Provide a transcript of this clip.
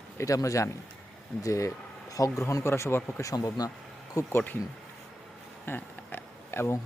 এটা আমরা জানি যে হক গ্রহণ করা সবার পক্ষে সম্ভব না, খুব কঠিন। হ্যাঁ, এবং।